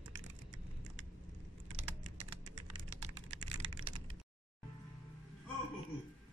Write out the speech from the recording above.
Oh.